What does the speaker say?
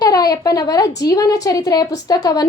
ರಾಯಪ್ಪನವರ ಜೀವನ ಚರಿತ್ರೆಯ ಪುಸ್ತಕವನ್ನು.